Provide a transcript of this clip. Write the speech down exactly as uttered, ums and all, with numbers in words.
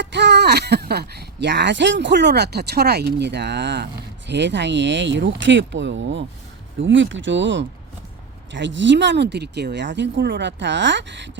타 야생 콜로라타 철화입니다. 세상에 이렇게 예뻐요. 너무 예쁘죠? 자, 이만 원 드릴게요. 야생 콜로라타. 자,